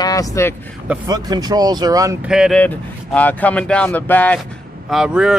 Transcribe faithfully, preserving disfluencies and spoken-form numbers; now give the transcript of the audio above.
Fantastic. The foot controls are unpitted. Uh, coming down the back, uh, rear.